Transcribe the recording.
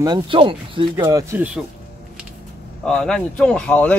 我们种是一个技术啊，那你种好了。